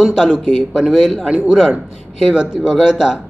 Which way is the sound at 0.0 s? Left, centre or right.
Centre.